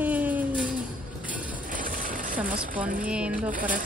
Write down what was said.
Estamos poniendo para